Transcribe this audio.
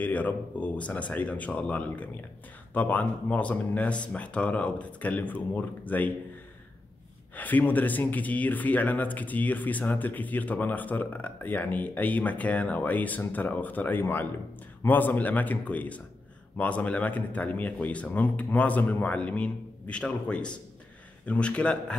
يا رب، وسنة سعيدة إن شاء الله على الجميع. طبعا معظم الناس محتارة أو بتتكلم في أمور زي في مدرسين كتير، في إعلانات كتير، في سناتر كتير، طب أنا أختار يعني أي مكان أو أي center أو أختار أي معلم؟ معظم الأماكن كويسة، معظم الأماكن التعليمية كويسة، ممكن معظم المعلمين بيشتغلوا كويس. المشكلة.